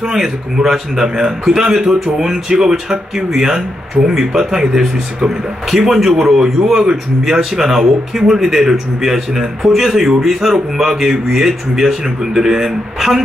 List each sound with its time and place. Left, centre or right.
0.0 s a man's voice: centre